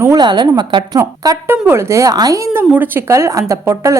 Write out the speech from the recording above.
நூலால நம்ம கட்டுறோம். கட்டும் பொழுது 5 முடிச்சுக்கள் அந்த பொட்டலத்தை.